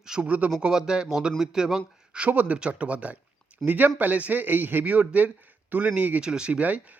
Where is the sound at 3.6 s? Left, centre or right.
Right.